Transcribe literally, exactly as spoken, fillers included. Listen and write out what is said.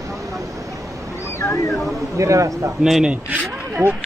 ये रहा रास्ता। नहीं नहीं, वो।